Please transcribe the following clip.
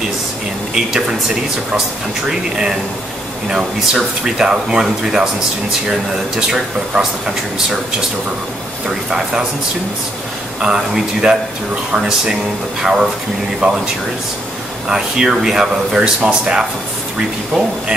Is in 8 different cities across the country, and we serve more than 3,000 students here in the district, but across the country we serve just over 35,000 students. And we do that through harnessing the power of community volunteers. Here we have a very small staff of 3 people.